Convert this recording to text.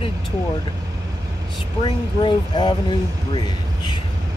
Toward Spring Grove Avenue Bridge.